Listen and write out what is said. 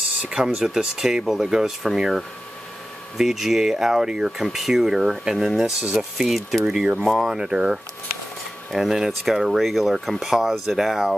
It comes with this cable that goes from your VGA out of your computer, and then this is a feed through to your monitor, and then it's got a regular composite out.